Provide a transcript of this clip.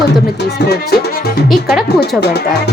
కూతుర్ని తీసుకొచ్చి ఇక్కడ కూర్చోబెడతారు.